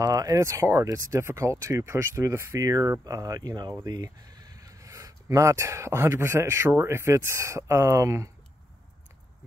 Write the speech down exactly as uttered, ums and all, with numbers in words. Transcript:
Uh, and it's hard. It's difficult to push through the fear, uh, you know, the not a hundred percent sure if it's, um,